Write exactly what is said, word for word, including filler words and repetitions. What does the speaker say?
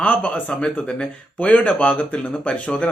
ആ സമയത്ത് തന്നെ പുഴയുടെ ഭാഗത്തിൽ നിന്ന് പരിശോധന.